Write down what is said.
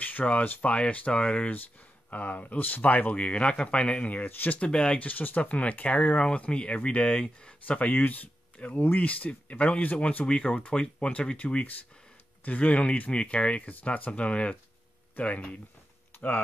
Straws, fire starters, survival gear. You're not going to find that in here. It's just a bag, just for stuff I'm going to carry around with me every day. Stuff I use at least, if I don't use it once a week or twice, once every 2 weeks, there's really no need for me to carry it because it's not something that I need.